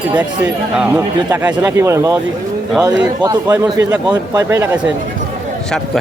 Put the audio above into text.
দেখছে, মুখ তুলে তাকাইছে না, কি বলেন বাবাজি? বাবাজি, কত কয় মন পেঁয়াজ কয় পাই লাগাইছেন? 7।